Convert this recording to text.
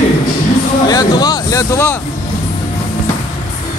Lietuva, Lietuva.